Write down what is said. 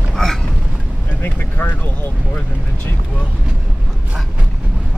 I think the cart will hold more than the Jeep will.